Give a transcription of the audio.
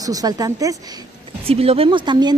Sus faltantes. Si lo vemos también.